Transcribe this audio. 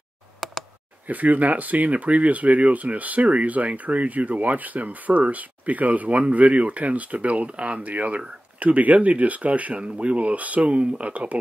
If you've not seen the previous videos in this series, I encourage you to watch them first because one video tends to build on the other. To begin the discussion, we will assume a couple